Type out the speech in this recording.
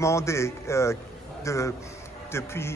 Demandé depuis.